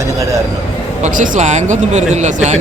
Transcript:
കാഞ്ഞങ്ങാടുകാരനാണ്. പക്ഷെ സ്ലാങ് ഒന്നും വരുന്നില്ല. സ്ലാങ്.